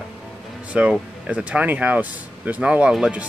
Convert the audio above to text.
So as a tiny house, there's not a lot of